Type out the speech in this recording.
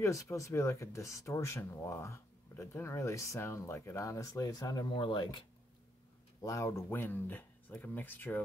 It was supposed to be like a distortion wah, but it didn't really sound like it, honestly. It sounded more like loud wind. It's like a mixture